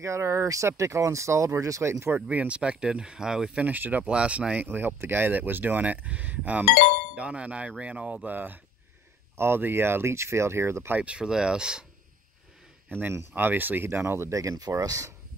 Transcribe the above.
We got our septic all installed. We're just waiting for it to be inspected. We finished it up last night. We helped the guy that was doing it. Donna and I ran all the Leachfield here, the pipes for this. And then obviously he done all the digging for us.